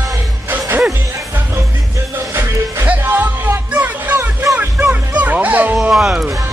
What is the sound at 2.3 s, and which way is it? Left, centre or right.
Music, right.